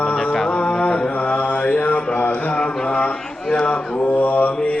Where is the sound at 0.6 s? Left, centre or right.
Left.